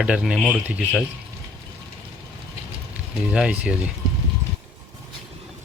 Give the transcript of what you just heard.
ને મોડું થઈ ગયું છે આજ. એ જાય છે હજી.